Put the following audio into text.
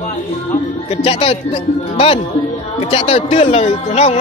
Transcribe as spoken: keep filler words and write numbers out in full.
Kecak tôi bên, kecak tôi tương lời nong.